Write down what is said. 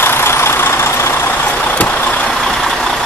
(no speech)